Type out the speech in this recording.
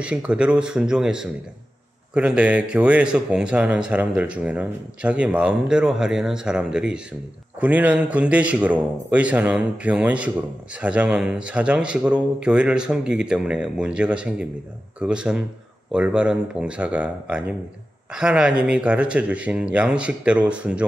주신 그대로 순종했습니다. 그런데 교회에서 봉사하는 사람들 중에는 자기 마음대로 하려는 사람들이 있습니다. 군인은 군대식으로, 의사는 병원식으로, 사장은 사장식으로 교회를 섬기기 때문에 문제가 생깁니다. 그것은 올바른 봉사가 아닙니다. 하나님이 가르쳐 주신 양식대로 순종.